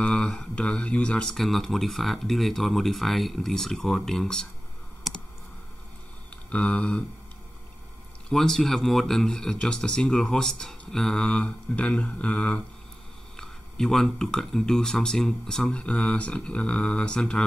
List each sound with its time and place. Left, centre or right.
0.0 s speech: centre
1.3 s speech: centre
6.3 s a sound: centre
8.3 s speech: centre
13.4 s speech: centre